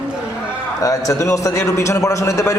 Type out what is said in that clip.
আচ্ছা, তুমি ওস্তাদ একটু পিছনে পড়াশোনা নিতে পারবে?